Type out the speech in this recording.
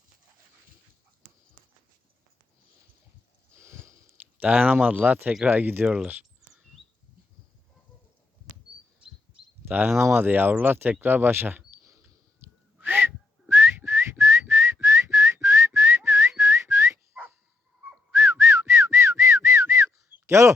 Dayanamadılar, tekrar gidiyorlar. Dayanamadı yavrular, tekrar başa. Gel o.